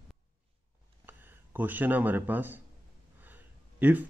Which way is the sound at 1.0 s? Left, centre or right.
Centre.